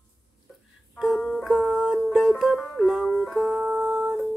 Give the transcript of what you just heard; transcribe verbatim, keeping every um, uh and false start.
Tâm con đầy tấm lòng con.